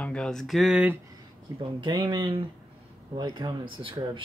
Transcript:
Guys, good. Keep on gaming. Like, comment, subscribe.